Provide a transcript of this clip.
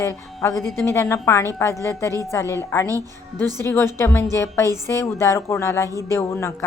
अगदी तुम्ही त्यांना पाणी पाजलं तरी चालेल. आणि दुसरी गोष्ट म्हणजे पैसे उधार कोणालाही देऊ नका.